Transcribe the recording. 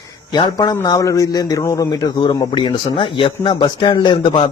யாழ்ப்பாணம் நாவலர் வீதியிலிருந்து 200 metre தூரம் அப்படின்னு சொன்னா எஃப்னா பஸ் ஸ்டாண்ட்ல இருந்து.